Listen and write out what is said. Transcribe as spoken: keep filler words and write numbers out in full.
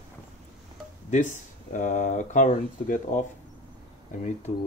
This uh, cover needs to get off. I need to.